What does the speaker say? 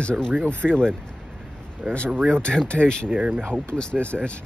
Is a real feeling. That's a real temptation, you hear me? Hopelessness, that's